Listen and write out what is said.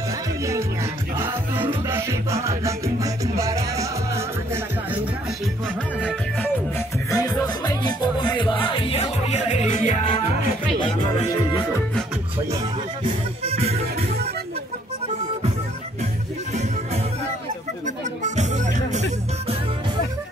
А то руда ще й погана, тумба-тумбара. А то така руда ще й погана. Візок мені поломила, я.